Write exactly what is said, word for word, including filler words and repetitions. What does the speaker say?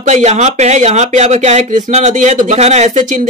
आपका यहाँ पे है, यहाँ पे आपका क्या है, कृष्णा नदी है, तो दिखाना ऐसे चिन्ह।